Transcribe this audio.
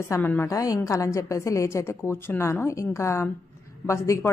అనమాట. ఇంకా అలా అని చెప్పేసి లేచి అయితే కూర్చున్నాను. ఇంకా బస్సు దిగిపోవడం.